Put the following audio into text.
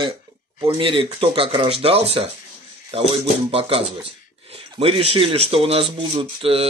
По мере кто как рождался, того и будем показывать. Мы решили, что у нас будут